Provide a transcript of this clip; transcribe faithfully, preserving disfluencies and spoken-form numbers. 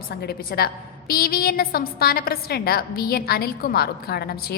സംഘടിപ്പിച്ചത്. P V N S സംസ്ഥാന president V N Anilkumar ഉദ്ഘാടനം ചെയ്തു.